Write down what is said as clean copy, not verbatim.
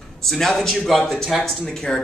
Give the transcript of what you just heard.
So now that you've got the text and the characters,